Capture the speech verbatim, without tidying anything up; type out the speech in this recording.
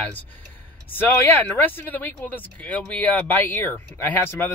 So yeah, and the rest of the week will just it'll be uh, by ear. I have some other